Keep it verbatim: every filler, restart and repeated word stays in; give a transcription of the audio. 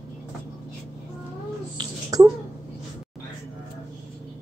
Cool.